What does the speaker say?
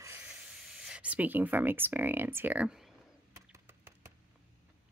Speaking from experience here.